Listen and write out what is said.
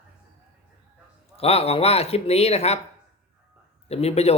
ก็หวังว่าคลิปนี้นะครับ จะมีประโยชน์